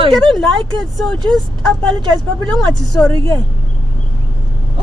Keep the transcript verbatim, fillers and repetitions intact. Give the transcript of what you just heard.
Didn't like it, so just apologize properly. Ungathi sorry ke.